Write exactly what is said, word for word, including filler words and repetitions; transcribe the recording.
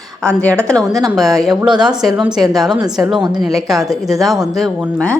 அந்த இடத்துல வந்து நம்ம எவ்வளோ தான் செல்வம் சேர்ந்தாலும் அந்த செல்வம் வந்து நிலைக்காது. இதுதான் வந்து உண்மை.